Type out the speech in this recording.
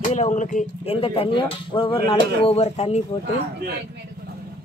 இதில் உங்களுக்கு எந்த தண்ணியோ ஒவ்வொரு நாளைக்கு ஒவ்வொரு தண்ணி போட்டு.